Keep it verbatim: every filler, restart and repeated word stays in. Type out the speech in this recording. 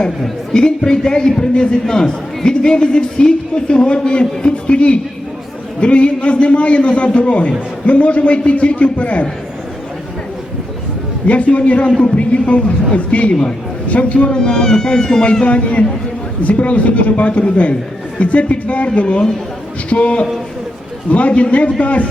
І він прийде і принизить нас. Він вивезе всіх, хто сьогодні тут стоїть. Дорогі, в нас немає назад дороги. Ми можемо йти тільки вперед. Я сьогодні ранку приїхав з Києва. Ще вчора на Михайлівському майдані зібралося дуже багато людей. І це підтвердило, що владі не вдасться.